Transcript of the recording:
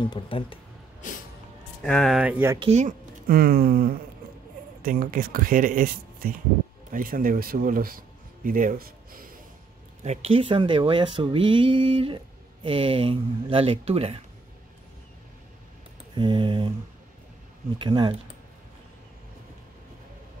Importante. Y aquí tengo que escoger este. Ahí es donde subo los videos. Aquí es donde voy a subir la lectura. Mi canal.